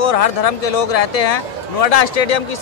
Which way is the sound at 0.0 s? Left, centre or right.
Left.